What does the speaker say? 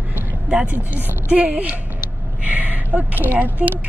That it will stay. Okay, I think.